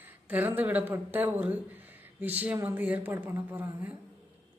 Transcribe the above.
திறந்து விடப்பட்ட ஒரு விஷயம் வந்து ஏற்பாடு பண்ண போகிறாங்க.